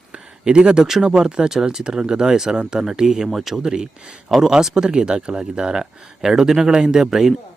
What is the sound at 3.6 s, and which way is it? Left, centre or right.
Speech, centre.